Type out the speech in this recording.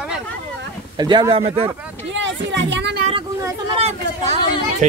El diablo va a meter. Mira, si la Diana me agarra con uno de esos, me la explotaba. Sí.